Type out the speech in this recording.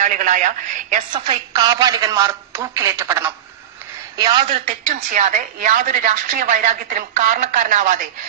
ായ SFI കാപാലികന്മാർ തൂക്കിലേറ്റപ്പെടണം. യാതൊരു തെറ്റും ചെയ്യാതെ, യാതൊരു രാഷ്ട്രീയ വൈരാഗ്യത്തിനും കാരണക്കാരനാവാതെ.